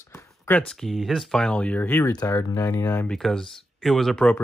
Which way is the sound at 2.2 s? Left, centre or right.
Left.